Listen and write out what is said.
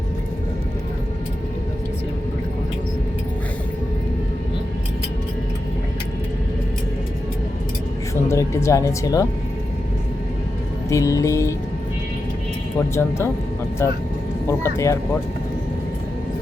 সুন্দর একটি জার্নি ছিল দিল্লি পর্যন্ত, অর্থাৎ কলকাতা এয়ারপোর্ট।